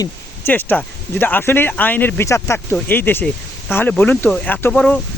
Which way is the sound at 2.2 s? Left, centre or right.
Left.